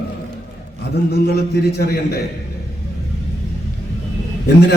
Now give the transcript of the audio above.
അത് നിങ്ങൾ തിരിച്ചറിയണ്ടേ? എന്തിനാ?